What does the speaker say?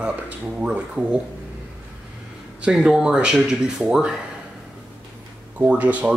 Up. It's really cool. Same dormer I showed you before. Gorgeous.